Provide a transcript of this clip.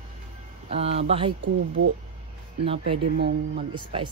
Bahay kubo na pwede mong mag-spa.